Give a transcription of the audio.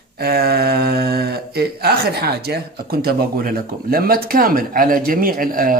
آخر حاجة كنت بقولها لكم، لما تكامل على جميع.